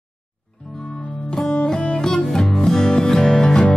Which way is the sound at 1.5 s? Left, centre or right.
Left.